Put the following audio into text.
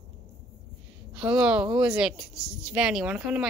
Hello, who is it? It's Vanny. Want to come to my